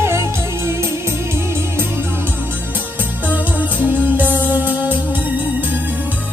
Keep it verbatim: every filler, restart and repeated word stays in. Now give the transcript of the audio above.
去，多情人。